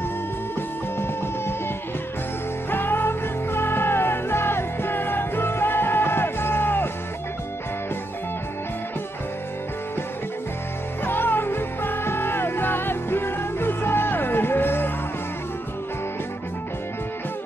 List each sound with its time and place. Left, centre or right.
0.6 s music: left
2.7 s music: left
11.1 s music: left